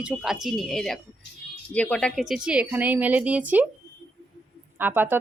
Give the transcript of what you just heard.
কিছু কাচিনি। এই দেখো, যে কটা কেচেছি এখানেই মেলে দিয়েছি আপাতত।